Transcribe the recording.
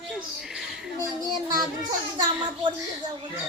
মেয়ে না জামা পরিয়ে যাবো।